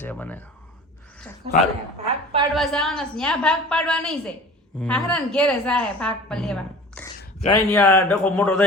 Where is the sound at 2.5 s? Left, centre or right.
Centre.